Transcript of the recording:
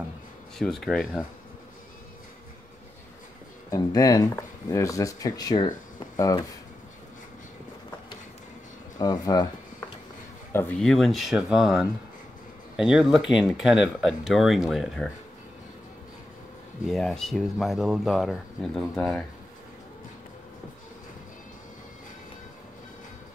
She was great, huh? And then there's this picture of you and Siobhan, and you're looking kind of adoringly at her. Yeah, she was my little daughter. Your little daughter.